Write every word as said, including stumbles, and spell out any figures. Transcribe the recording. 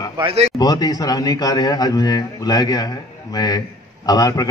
बहुत ही सराहनीय कार्य है, आज मुझे बुलाया गया है, मैं आभार प्रकट।